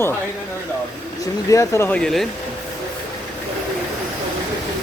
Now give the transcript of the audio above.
Aynen öyle abi. Şimdi diğer tarafa geleyim.